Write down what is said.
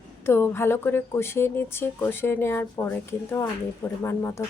তো ভালো করে কষিয়ে নিচ্ছি। কষিয়ে নেওয়ার পরে কিন্তু আমি পরিমাণ মতো